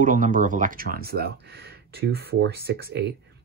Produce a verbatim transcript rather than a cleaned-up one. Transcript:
Total number of electrons, though. two, four, six, eight.